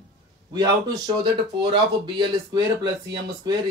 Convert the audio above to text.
We have to show that 4 of BL square plus CM square.